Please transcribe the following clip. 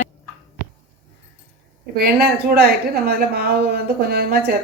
இப்போ எண்ணெய் சூடாகிட்டு நம்ம அதில் மாவு வந்து கொஞ்சம் கொஞ்சமாக.